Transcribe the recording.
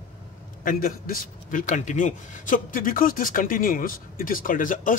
And this will continue. So because this continues, it is called as a